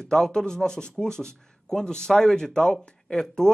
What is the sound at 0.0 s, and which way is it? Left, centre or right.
A man's voice, centre.